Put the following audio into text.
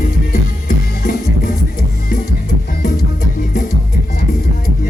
(no speech)